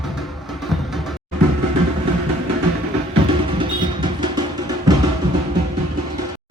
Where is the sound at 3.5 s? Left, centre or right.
Centre.